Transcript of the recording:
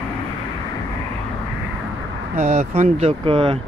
فندق.